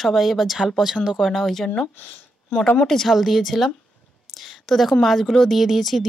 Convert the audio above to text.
সবাই এবার ঝাল পছন্দ করে না, ওই জন্য মোটামুটি ঝাল দিয়েছিলাম। তো দেখো মাছগুলো দিয়ে দিয়েছি।